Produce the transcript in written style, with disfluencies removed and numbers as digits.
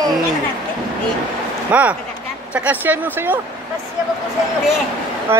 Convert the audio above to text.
Ma, sa kasya mo sa'yo? Kasya ba ko sa'yo?